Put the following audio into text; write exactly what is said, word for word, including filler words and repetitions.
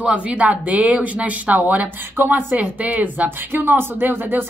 Sua vida a Deus nesta hora, com a certeza que o nosso Deus é Deus.